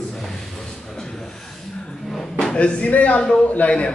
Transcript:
እዚህ ላይ ያለው ላይ ነው።